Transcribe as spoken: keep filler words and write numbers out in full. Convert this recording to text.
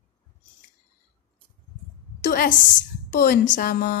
two S pun sama.